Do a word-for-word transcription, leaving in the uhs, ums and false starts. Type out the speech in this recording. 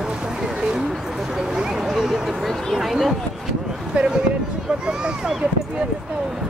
We gonna get the bridge behind us. Pero me hubiera dicho cuánto cuesta, yo te pido prestado.